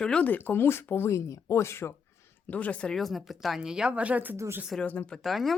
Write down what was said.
Що люди комусь повинні. Ось що. Дуже серйозне питання. Я вважаю це дуже серйозним питанням.